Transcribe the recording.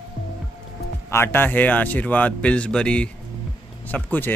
आटा है, आशीर्वाद, पिल्सबरी, सब कुछ है।